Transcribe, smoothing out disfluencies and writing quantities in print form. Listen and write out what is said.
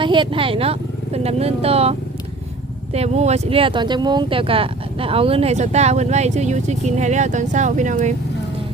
เฮ็ดให้เนาะเพิ่นดำเนินต่อ แต่บ่ฮู้ว่าสิแล้วตอนจักโมงแต่ก็ได้เอาเงินให้สตาร์เพิ่นไว้ซื้ออยู่ซื้อกินให้แล้วตอนเช้าพี่น้องเอ้ย โดย